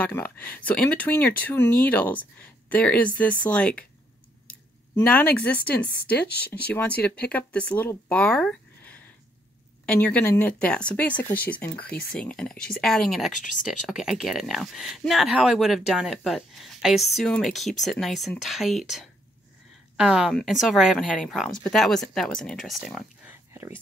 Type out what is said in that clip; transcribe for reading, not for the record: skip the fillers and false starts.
Talking about. So in between your two needles, there is this like non-existent stitch, and she wants you to pick up this little bar and you're going to knit that. So basically she's increasing and she's adding an extra stitch. Okay, I get it now. Not how I would have done it, but I assume it keeps it nice and tight. And so far I haven't had any problems, but that was an interesting one. I had to